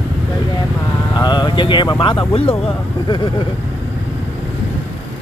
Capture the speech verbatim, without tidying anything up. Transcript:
Chơi game mà. Ờ, chơi game mà má tao quýnh luôn á.